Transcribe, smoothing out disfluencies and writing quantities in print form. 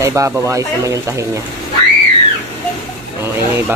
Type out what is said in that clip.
Sa ibabaw, ayos naman yung tahi niya. Oh, ayun yung ibabaw.